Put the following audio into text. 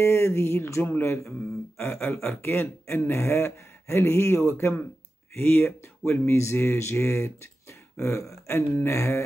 هذه الجملة الأركان أنها هل هي وكم هي، والمزاجات أنها.